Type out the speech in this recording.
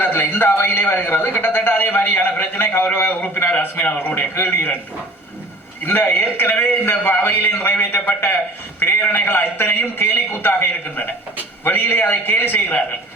இந்த அவையிலே வருகிறது. கிட்டத்தட்ட அதே மாதிரியான பிரச்சனை கௌரவ உறுப்பினர் அஸ்மின் அவர்களுடைய கேள்வி 2. இந்த ஏற்கனவே இந்த அவையிலே நிறைவேற்றப்பட்ட பிரேரணைகள் அத்தனையும் கேலி கூத்தாக இருக்கின்றன. வெளியிலே அதை கேலி செய்கிறார்கள்.